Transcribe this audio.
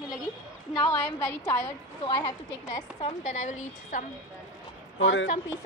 लगी। Now I am very tired, so I have to take rest some, then I will eat some piece.